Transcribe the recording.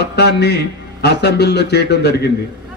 చట్టాన్ని అసెంబ్లీలో చేయటం జరిగింది.